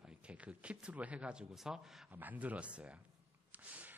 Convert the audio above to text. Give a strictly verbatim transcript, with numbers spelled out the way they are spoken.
이렇게 그 키트로 해가지고서 만들었어요.